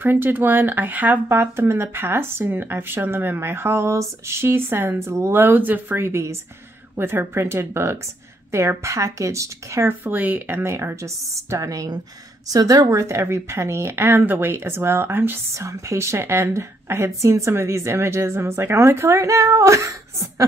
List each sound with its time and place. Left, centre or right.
0.0 s speech: right
4.9 s speech: right
9.8 s speech: right
10.6 s speech: right
12.5 s speech: right
12.9 s speech: right
15.5 s speech: right